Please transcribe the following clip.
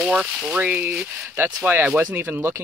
For free. That's why I wasn't even looking.